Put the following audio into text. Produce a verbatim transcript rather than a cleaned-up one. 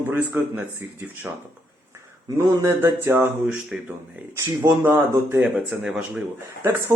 Бризкають на цих дівчаток. Ну, не дотягуєш ти до неї. Чи вона до тебе, це не важливо. Так.